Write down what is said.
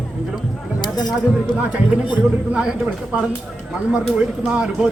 എങ്കിലും എന്റെ നേരത്തെ നിൽക്കുന്ന ആ ചൈതന്യം കുടികൊണ്ടിരിക്കുന്ന ആ എന്റെ വെളിച്ചപ്പാടൻ മൺമറിഞ്ഞു പോയിരിക്കുന്ന ആ അനുഭവം.